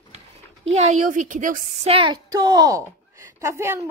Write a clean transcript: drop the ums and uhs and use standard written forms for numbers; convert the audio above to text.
E aí eu vi que deu certo! Tá vendo?